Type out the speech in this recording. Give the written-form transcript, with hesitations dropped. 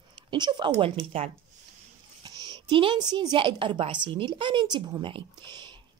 نشوف أول مثال، 2 س زائد 4 س. الآن انتبهوا معي.